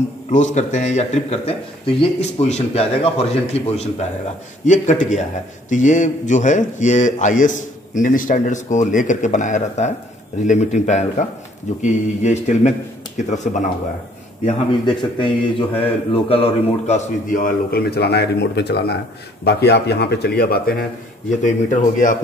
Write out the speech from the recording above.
Close करते हैं या ट्रिप करते हैं तो ये इस पोजीशन पे आ जाएगा, हॉरिजॉन्टली पोजीशन पे आ जाएगा। ये कट गया है। तो ये जो है ये IS Indian standards को लेकर के बनाया रहता है relay metering panel का, जो कि ये स्टीलमेक की तरफ से बना हुआ है। यहाँ भी देख सकते हैं ये जो है लोकल और रिमोट का स्विच दिया हुआ है, लोकल में चलाना है, रिमोट में चलाना है। बाकी आप यहाँ पे चलिए अब आते हैं, ये तो मीटर हो गया।